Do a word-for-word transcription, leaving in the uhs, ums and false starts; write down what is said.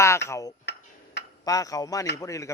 ป่าเขา ป่าเขามานี่พอดี.